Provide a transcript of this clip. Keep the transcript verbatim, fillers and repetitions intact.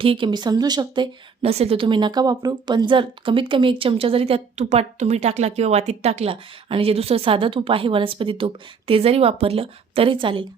ठीक आहे, मी समजू शकते. नसेल तर तुम्ही नका वापरू, पण जर कमीत कमी एक चमचा जरी त्या तुपात तुम्ही टाकला किंवा वातीत टाकला आणि जे दुसरं साधं तूप आहे वनस्पती तूप ते जरी वापरलं तरी चालेल.